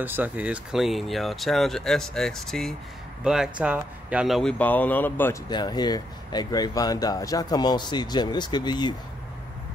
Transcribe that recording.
Sucker is clean, y'all. Challenger SXT, black top. Y'all know we balling on a budget down here at Grapevine Dodge. Y'all come on see Jimmy. This could be you.